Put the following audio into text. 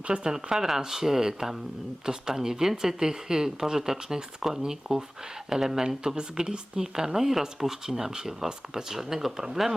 Przez ten kwadrans się tam dostanie więcej tych pożytecznych składników, elementów z glistnika, no i rozpuści nam się wosk bez żadnego problemu.